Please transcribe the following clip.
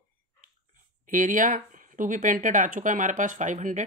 Area to be painted आ चुका है हमारे पास 500।